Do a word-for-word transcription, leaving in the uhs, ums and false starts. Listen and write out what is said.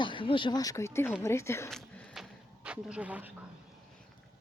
Так, боже, важко йти, говорити. Дуже важко.